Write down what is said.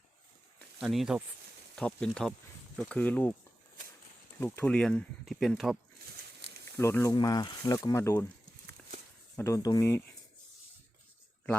อันนี้ท็อปเป็นท็อปก็คือลูกทุเรียนที่เป็นท็อป หล่นลงมาแล้วก็มาโดนตรงนี้